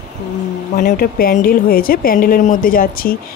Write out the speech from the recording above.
মানে ওটা প্যান্ডেল হয়েছে, প্যান্ডেলের মধ্যে যাচ্ছি।